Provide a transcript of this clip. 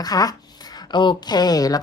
นะคะ โอเคแล้ว